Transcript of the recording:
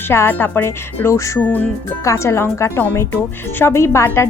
তারপরে রসুন, কাঁচা লঙ্কা, টমেটো সবই বাটার।